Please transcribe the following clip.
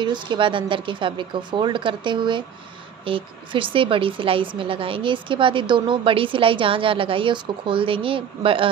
फिर उसके बाद अंदर के फैब्रिक को फोल्ड करते हुए एक फिर से बड़ी सिलाई इसमें लगाएंगे। इसके बाद ये दोनों बड़ी सिलाई जहाँ जहाँ लगाई है उसको खोल देंगे।